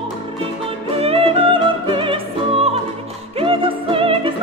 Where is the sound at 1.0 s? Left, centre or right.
Right.